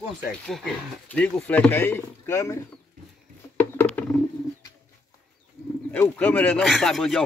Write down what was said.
Consegue, por quê? Liga o flash aí, câmera. O câmera não sabe onde é o